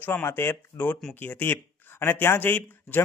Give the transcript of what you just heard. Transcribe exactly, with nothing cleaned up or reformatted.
માટે દોટ મૂકી હતી અને ત્યાં જઈ.